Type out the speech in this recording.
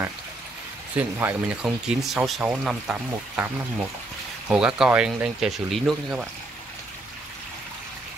Số điện thoại của mình là 0966581851. Hồ cá koi đang chờ xử lý nước nha các bạn.